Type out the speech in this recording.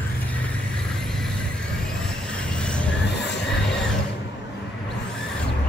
(no speech)